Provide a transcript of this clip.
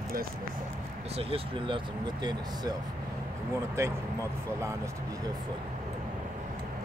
Blessing. It's a history lesson within itself. We want to thank you, Mother, for allowing us to be here for you.